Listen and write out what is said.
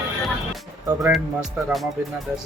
તો ફ્રેન્ડ, મસ્ત રામાપીરના દર્શન.